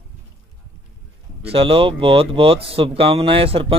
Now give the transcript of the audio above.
चलो, बहुत बहुत शुभकामनाएं सरपंच।